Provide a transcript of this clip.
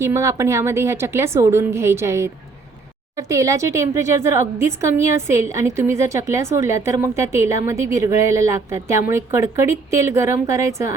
की मग आपण ह्यामध्ये ह्या चकल्या सोडून घ्यायच्या आहेत. तर तेलाचे टेम्परेचर जर अगदीच कमी असेल आणि तुम्ही जर चकल्या सोडल्या तर मग त्या तेलामध्ये विरघळायला लागतात. त्यामुळे कडकडीत तेल गरम करायचं.